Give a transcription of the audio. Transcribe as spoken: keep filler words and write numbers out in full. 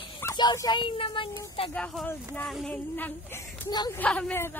So, siya yung naman yung taga-hold namin ng, ng camera.